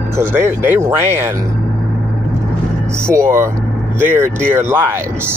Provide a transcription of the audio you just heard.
Because they ran for their dear lives.